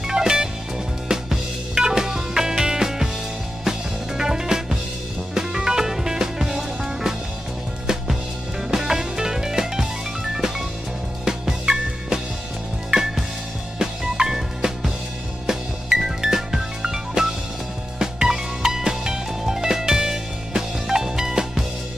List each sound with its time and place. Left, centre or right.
0.0 s music: centre
4.2 s music: centre
8.6 s music: centre
11.2 s music: centre